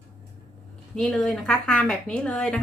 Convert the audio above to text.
นี่เลยนะคะทาแบบนี้เลยนะคะ